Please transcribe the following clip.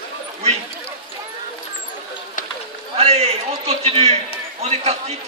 Oui. Allez, on continue. On est parti.